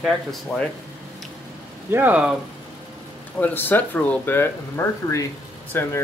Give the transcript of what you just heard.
Cactuslight. Yeah, let it set for a little bit, and the mercury that's in there